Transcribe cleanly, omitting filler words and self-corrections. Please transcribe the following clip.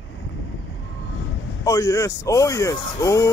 Oh yes, oh yes, oh.